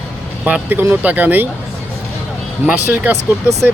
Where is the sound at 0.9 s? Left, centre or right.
Right.